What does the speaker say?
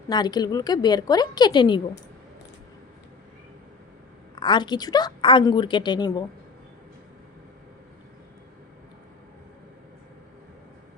নারকেলগুলোকে বের করে কেটে নিব, আর কিছুটা আঙ্গুর কেটে নিব।